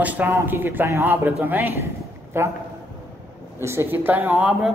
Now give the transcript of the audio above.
Mostrar um aqui que está em obra também, tá? Esse aqui está em obra.